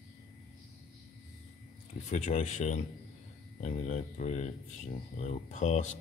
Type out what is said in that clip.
Refrigeration, maybe they will pass.